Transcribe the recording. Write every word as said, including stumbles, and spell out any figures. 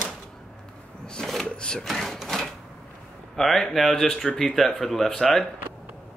All right, now just repeat that for the left side.